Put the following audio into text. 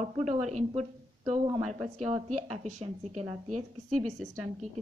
Output over input, तो वो हमारे पास क्या होती है, एफिशिएंसी कहलाती है किसी भी सिस्टम की।